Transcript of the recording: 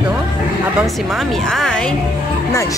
No? Habang si Mami ay nag